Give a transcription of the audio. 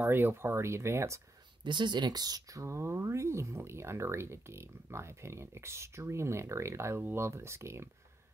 Mario Party Advance. This is an extremely underrated game, in my opinion. Extremely underrated. I love this game.